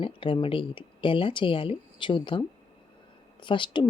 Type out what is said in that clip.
Remedy ఇది. ఎలా చేయాలి చూద్దాం. ఫస్ట్.